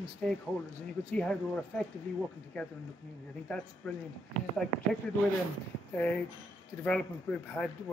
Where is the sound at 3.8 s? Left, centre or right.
Centre.